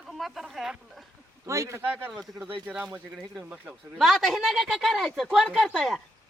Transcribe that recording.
म्हातारं आहे आपलं. तुम्ही इकडे काय करायला? तिकडे जायचे रामाच्या इकडे, इकडे येऊन बसला सगळे. मग आता हे नका का करायचं? कोण करतोय?